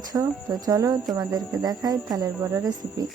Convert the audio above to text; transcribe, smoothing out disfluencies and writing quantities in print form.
তো চলো তোমাদেরকে দেখাই তালের বড়া রেসিপি।